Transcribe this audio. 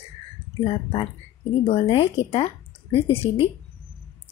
8. Ini boleh kita tulis di sini.